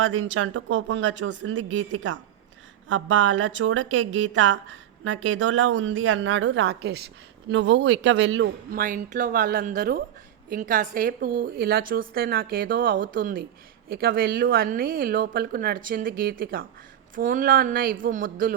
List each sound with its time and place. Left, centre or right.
0.0 s a woman's voice: right
8.8 s a woman's voice: right